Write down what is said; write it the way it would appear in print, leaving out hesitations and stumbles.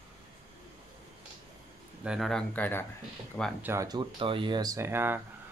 Đây, nó đang cài đặt. Các bạn chờ chút, tôi sẽ.